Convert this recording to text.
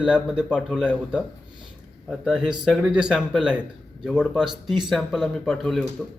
लॅबमध्ये पाठवला होता. आता हे सगळे जे सॅम्पल आहेत, जवळपास 30 सॅम्पल आम्ही पाठवले होतो.